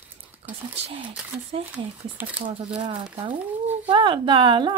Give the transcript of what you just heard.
Cosa c'è? Cos'è questa cosa dorata? Guarda,